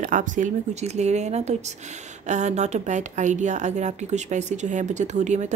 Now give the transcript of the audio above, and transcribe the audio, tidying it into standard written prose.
आप सेल में कोई चीज़ ले रहे हैं ना तो it's not a bad idea. अगर आपकी कुछ पैसे जो है बचत हो रही है। मैं तो।